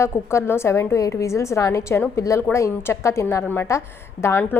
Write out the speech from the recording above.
కుక్కర్లో 7 to 8 whistles రానిచ్చాను. పిల్లలు కూడా ఇంచక్కా తిన్నారనమాట. దాంట్లో.